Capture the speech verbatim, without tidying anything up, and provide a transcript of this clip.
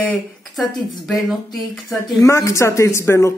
קצת עצבן אותי, קצת מה קצת עצבן אותך?